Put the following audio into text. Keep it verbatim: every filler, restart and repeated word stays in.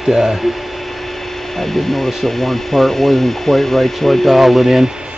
uh, I did notice that one part wasn't quite right, so I dialed it in.